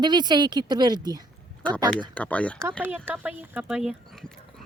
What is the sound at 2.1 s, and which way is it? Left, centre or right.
Speech, centre.